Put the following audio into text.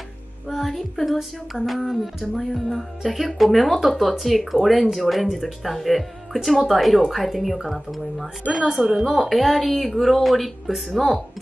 わー、リップどうしようかな。めっちゃ迷うな。じゃあ結構目元とチークオレンジオレンジときたんで、口元は色を変えてみようかなと思います。ルナソルのエアリーグローリップスの